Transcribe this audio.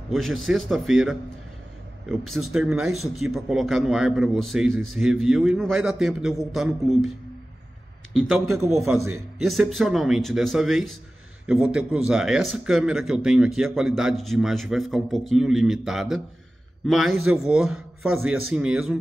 Hoje é sexta-feira, eu preciso terminar isso aqui para colocar no ar para vocês esse review e não vai dar tempo de eu voltar no clube. Então o que é que eu vou fazer? Excepcionalmente dessa vez, eu vou ter que usar essa câmera que eu tenho aqui, a qualidade de imagem vai ficar um pouquinho limitada, mas eu vou fazer assim mesmo.